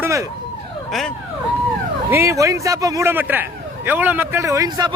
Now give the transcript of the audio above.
கொடுமை. நீ ஒயின் ஷாப்பை மூட மாற்ற. எவ்வளவு மக்கள் ஒயின் ஷாப்பை.